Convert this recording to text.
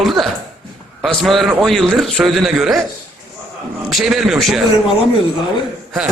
Oldu da Asmaların 10 yıldır söylediğine göre bir şey vermiyormuş yani. Verim alamıyorduk abi.